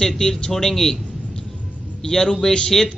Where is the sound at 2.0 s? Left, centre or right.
Centre.